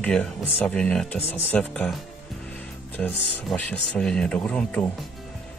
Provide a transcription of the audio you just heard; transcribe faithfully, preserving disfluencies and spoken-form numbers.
Drugie ustawienie to jest odsewka, to jest właśnie strojenie do gruntu.